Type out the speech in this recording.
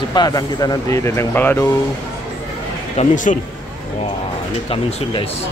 Padang kita nanti dendeng balado coming soon. Wah, ini coming soon guys.